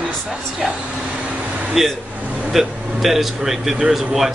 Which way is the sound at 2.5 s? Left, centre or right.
Centre.